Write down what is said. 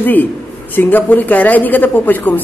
ᱤᱫᱤ, ᱥᱤᱝᱜᱟᱯᱩᱨᱤ ᱠᱟᱭᱨᱟ ᱤᱫᱤ ᱠᱟᱛᱮ ᱯᱚᱯᱚᱡ ᱠᱚᱢ᱾